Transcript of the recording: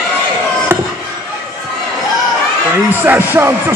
Session to.